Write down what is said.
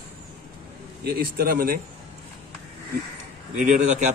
ये इस तरह मैंने रेडिएटर का कैप।